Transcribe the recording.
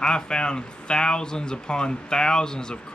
I found thousands upon thousands of